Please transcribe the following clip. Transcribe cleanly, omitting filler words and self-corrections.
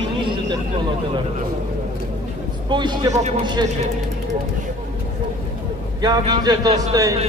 Niszczy tę wspólnotę narodową. Spójrzcie wokół siebie. Ja widzę to z tej